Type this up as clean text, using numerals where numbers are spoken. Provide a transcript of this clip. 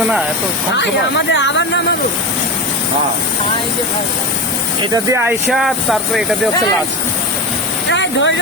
না এত কম সময়। আমাদের আবার নামাবো। হ্যাঁ, এটা দিয়ে আইসা তারপরে এটা দিয়ে হচ্ছে লাস্ট।